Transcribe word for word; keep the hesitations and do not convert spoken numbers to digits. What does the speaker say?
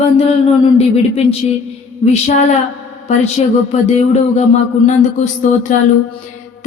ఇబ్బందులలో నుండి విడిపించి విశాల పరిచయ గొప్ప దేవుడవుగా మాకున్నందుకు స్తోత్రాలు.